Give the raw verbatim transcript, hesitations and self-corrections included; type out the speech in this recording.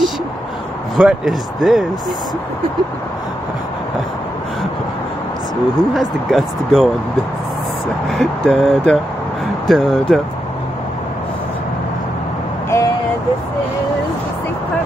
What is this? So who has the guts to go on this? Da, da, da, da. And this is the safe part.